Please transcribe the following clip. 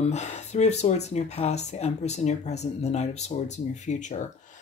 Three of Swords in your past, the Empress in your present, and the Knight of Swords in your future.